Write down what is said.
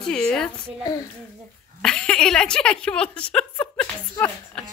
Git. Eləcə həkim olacaqsan. Əsma.